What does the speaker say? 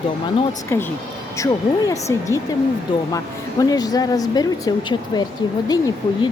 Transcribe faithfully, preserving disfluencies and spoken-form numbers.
Вдома? Ну от скажіть, чого я сидітиму вдома? Вони ж зараз зберуться у четвертій годині, поїдуть.